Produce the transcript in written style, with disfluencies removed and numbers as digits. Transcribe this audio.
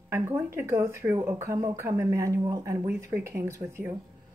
I'm going to go through O Come, O Come Emmanuel and We Three Kings with you.